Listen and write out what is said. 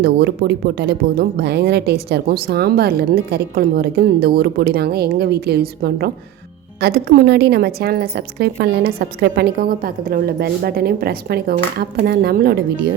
இந்த ஒரு பொடி போட்டாலே போதும், பயங்கர டேஸ்ட்டாக இருக்கும். சாம்பார்லேருந்து கறிக்குழம்பு வரைக்கும் இந்த ஒரு பொடி தாங்க எங்கள் வீட்டில் யூஸ் பண்ணுறோம். அதுக்கு முன்னாடி நம்ம சேனலை சப்ஸ்கிரைப் பண்ணலைன்னா சப்ஸ்கிரைப் பண்ணிக்கோங்க. பக்கத்தில் உள்ள பெல் பட்டனையும் ப்ரெஸ் பண்ணிக்கோங்க. அப்போ தான் நம்மளோட வீடியோ.